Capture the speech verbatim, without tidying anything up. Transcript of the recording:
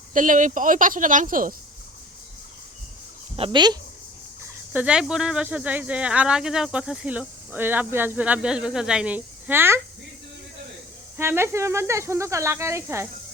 তাহলে ওই ওই পাঁচশোটা ভাঙছোস রাব্বি? তো যাই বোনের বাসা যাই, যে আর আগে যাওয়ার কথা ছিল, ওই রাব্বি আসবে রাব্বি আসবে, যাই নাই। হ্যাঁ হ্যাঁ, মেশিনের মধ্যে সুন্দর করে লাগাই রেখায়।